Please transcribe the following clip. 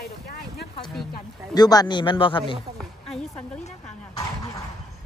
ดอกย่ายเนี่ยเขาตีกัน อยู่บ้านนี้แม่นบ่ครับนี่ อายุสันกะลีนะคะค่ะ